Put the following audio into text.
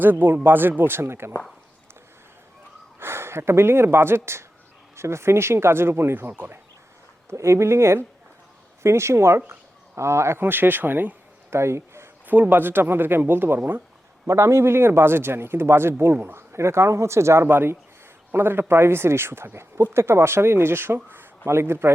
Budget বলছেন না কেন? একটা বিল্ডিংয়ের বাজেট সেটা ফিনিশিং কাজের উপর নির্ভর করে। তো এই বিল্ডিংয়ের ফিনিশিং ওয়ার্ক এখনও শেষ হয়নি, তাই ফুল বাজেটটা আপনাদেরকে আমি বলতে পারবো না। বাট আমি এই বিল্ডিংয়ের বাজেট জানি, কিন্তু বাজেট বলবো না। এটার কারণ হচ্ছে যার বাড়ি ওনাদের একটা প্রাইভেসির ইস্যু থাকে। প্রত্যেকটা বাসারই নিজস্ব মালিকদের।